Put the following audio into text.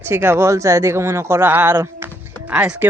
কেবল চারিদিকে মনে করো। আর আজকে।